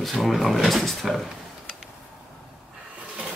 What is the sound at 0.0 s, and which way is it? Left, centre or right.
Cutlery, centre.